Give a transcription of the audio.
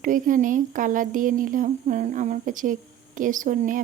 একটু এখানে কালার দিয়ে নিলাম, কারণ আমার কাছে কেশর নেই।